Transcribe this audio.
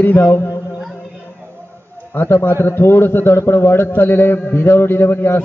धाव. आता मात्र थोडस दडपण वाढत चाललेलं आहे मीरा रोड 11 या.